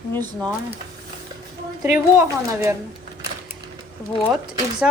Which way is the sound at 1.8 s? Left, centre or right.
Centre.